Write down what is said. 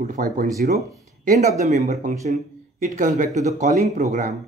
To 5.0. End of the member function, it comes back to the calling program.